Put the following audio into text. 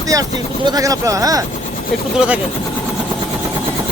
দিয়ে আসছি, একটু দূরে থাকেন আপনারা, হ্যাঁ, একটু দূরে থাকেন।